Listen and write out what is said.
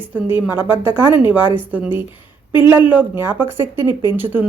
మలబద్ధకాన్ని నివారిస్తుంది, పిల్లల్లో జ్ఞాపక శక్తిని పెంచుతుంది.